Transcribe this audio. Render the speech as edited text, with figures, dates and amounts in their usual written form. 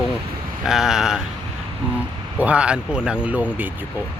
Kuhaan po ng long video po.